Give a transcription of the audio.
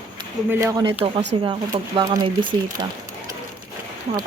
Bumili ako nito kasi ako pag baka may bisita.